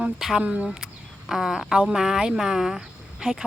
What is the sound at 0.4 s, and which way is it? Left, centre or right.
Speech, right.